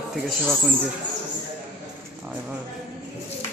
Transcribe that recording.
থেকে সেবাকুঞ্জের। আর এবার।